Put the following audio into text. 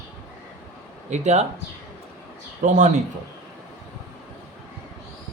এটা প্রমাণিত।